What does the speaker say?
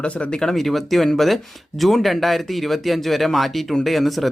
ശ്രദ്ധിക്കണം, 29 ജൂൺ 2025 വരെ മാറ്റിയിട്ടുണ്ട് എന്ന്.